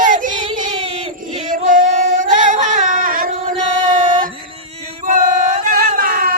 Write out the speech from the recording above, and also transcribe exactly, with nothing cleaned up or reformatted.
दिली ही बोध मारून. दिली बोध.